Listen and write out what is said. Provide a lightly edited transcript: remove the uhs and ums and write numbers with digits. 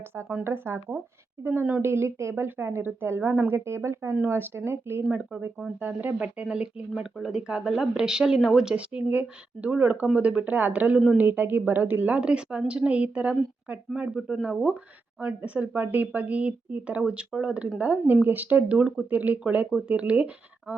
ಹಾಕೊಂಡ್ರೆ ಸಾಕು. ಇದನ್ನು ನೋಡಿ, ಇಲ್ಲಿ ಟೇಬಲ್ ಫ್ಯಾನ್ ಇರುತ್ತೆ ಅಲ್ವಾ, ನಮಗೆ ಟೇಬಲ್ ಫ್ಯಾನ್ನು ಅಷ್ಟೇ ಕ್ಲೀನ್ ಮಾಡ್ಕೊಳ್ಬೇಕು ಅಂತ ಅಂದರೆ ಬಟ್ಟೆನಲ್ಲಿ ಕ್ಲೀನ್ ಮಾಡ್ಕೊಳ್ಳೋದಕ್ಕಾಗಲ್ಲ. ಬ್ರಷಲ್ಲಿ ನಾವು ಜಸ್ಟ್ ಹಿಂಗೆ ಧೂಳು ಹೊಡ್ಕೊಬೋದು ಬಿಟ್ಟರೆ ಅದರಲ್ಲೂ ನೀಟಾಗಿ ಬರೋದಿಲ್ಲ. ಆದರೆ ಸ್ಪಂಜನ್ನ ಈ ಥರ ಕಟ್ ಮಾಡಿಬಿಟ್ಟು ನಾವು ಸ್ವಲ್ಪ ಡೀಪಾಗಿ ಈ ಥರ ಉಜ್ಕೊಳ್ಳೋದ್ರಿಂದ ನಿಮ್ಗೆ ಎಷ್ಟೇ ಧೂಳು ಕೂತಿರಲಿ, ಕೊಳೆ ಕೂತಿರಲಿ.